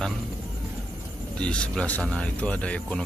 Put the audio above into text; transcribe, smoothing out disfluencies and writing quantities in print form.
Di sebelah sana itu ada ekonomi.